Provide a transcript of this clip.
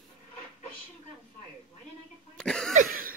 I should have gotten fired. Why didn't I get fired?